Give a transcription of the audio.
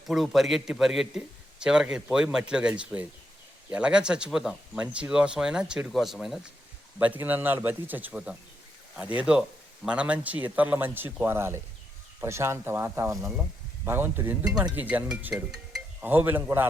ఎప్పుడు పరిగెట్టి పరిగెట్టి చివరికి పోయి మట్టిలో కలిసిపోయేది. ఎలాగా చచ్చిపోతాం, మంచి కోసమైనా చెడు కోసమైనా బతికినన్నాళ్ళు బతికి చచ్చిపోతాం. అదేదో మన మంచి ఇతరుల మంచి కోరాలి. ప్రశాంత వాతావరణంలో భగవంతుడు ఎందుకు మనకి ఈ జన్మ ఇచ్చాడు? అహోబిలం కూడా.